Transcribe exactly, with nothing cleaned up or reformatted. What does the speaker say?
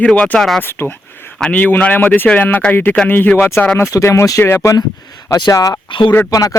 हिरवा चारा असतो आणि उन्हाळ्यामध्ये शेळ्यांना काही ठिकाणी हिरवा चारा नसतो, त्यामुळे शेळ्या पण अशा हवरटपणा.